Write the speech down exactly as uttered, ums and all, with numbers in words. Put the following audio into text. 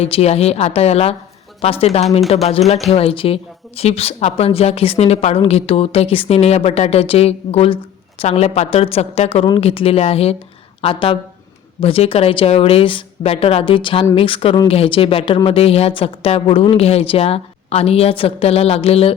आहे. आता याला पाच ते दहा मिनटं बाजूला ठेवायचे. चिप्स आपण ज्या खिसणीने पाडून घेतो त्या खिसणीने या बटाट्याचे गोल चांगल्या पातळ चकत्या करून घेतलेल्या आहेत. आता भजे करायच्या वेळेस बॅटर आधी छान मिक्स करून घ्यायचे. बॅटरमध्ये ह्या चकत्या बुडवून घ्यायच्या आणि या चकत्याला लागलेलं.